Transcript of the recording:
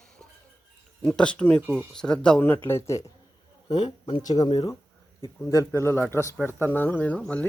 Interest మీకు శ్రద్ధ ఉన్నట్లయితే మంచిగా మీరు ఈ కుందేలు పిల్లల అడ్రస్ పెడుతున్నాను నేను మళ్ళీ.